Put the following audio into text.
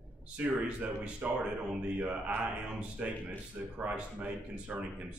Series that we started on the I am statements that Christ made concerning himself.